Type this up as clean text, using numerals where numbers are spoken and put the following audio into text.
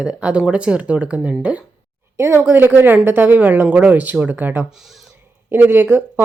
അതും കൂടെ ചേർത്ത് കൊടുക്കുന്നുണ്ട്. ഇനി നമുക്കിതിലേക്ക് ഒരു 2 തവി വെള്ളം കൂടെ ഒഴിച്ചു കൊടുക്കാം കേട്ടോ. ഇനി ഇതിലേക്ക്